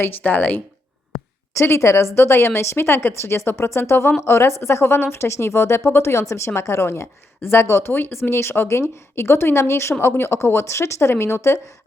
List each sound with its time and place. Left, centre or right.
0.0 s speech: left
1.5 s a woman's voice: left